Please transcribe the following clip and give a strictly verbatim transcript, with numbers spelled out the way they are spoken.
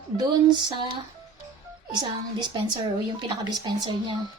Dun sa isang dispenser o yung pinaka-dispenser niya.